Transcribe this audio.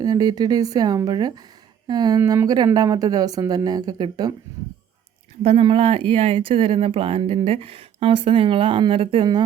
DTDC ആകുമ്പോൾ നമുക്ക് രണ്ടാമത്തെ ദിവസം തന്നെയൊക്കെ കിട്ടും. അപ്പം നമ്മൾ ഈ അയച്ചു തരുന്ന പ്ലാന്റിന്റെ അവസ്ഥ നിങ്ങൾ അന്നേരത്തെ ഒന്ന്.